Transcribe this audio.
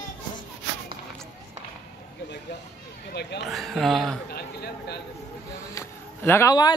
हाँ लगा हुआ है।